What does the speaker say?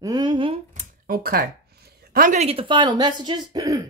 Okay. I'm going to get the final messages.